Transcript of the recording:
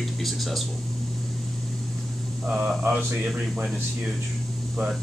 To be successful? Obviously, every win is huge, but